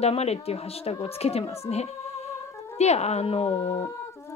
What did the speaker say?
黙れっていうハッシュタグをつけてますね。で、